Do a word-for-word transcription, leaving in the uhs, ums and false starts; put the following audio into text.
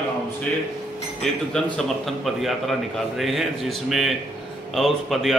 गांव से एक जन समर्थन पदयात्रा निकाल रहे हैं, जिसमें उस पदयात्रा।